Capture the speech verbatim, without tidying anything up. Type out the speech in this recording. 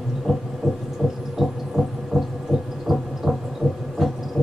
(no speech)